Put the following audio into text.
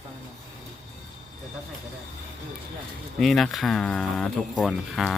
นี่นะคะทุกคนค่ะ